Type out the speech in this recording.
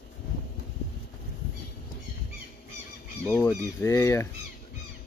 Boa de veia.